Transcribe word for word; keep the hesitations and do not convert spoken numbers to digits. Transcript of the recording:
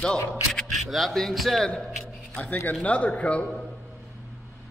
So, with that being said, I think another coat.